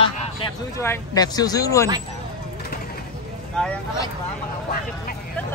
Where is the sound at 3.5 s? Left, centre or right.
Centre.